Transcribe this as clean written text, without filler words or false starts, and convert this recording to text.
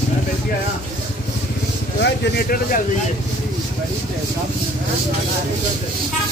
Generator चल रही है।